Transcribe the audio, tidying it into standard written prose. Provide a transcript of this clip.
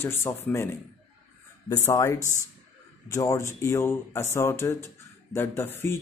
Of meaning. Besides, George Yule asserted that the